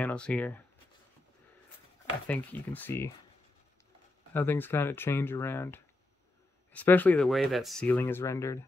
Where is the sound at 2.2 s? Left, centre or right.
Centre.